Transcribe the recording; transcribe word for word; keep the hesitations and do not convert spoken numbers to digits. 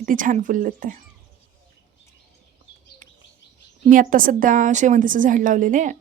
किती छान फुललेत ते. मी आत्ता सध्या शेवंतीचं झाड लावलेलं आहे.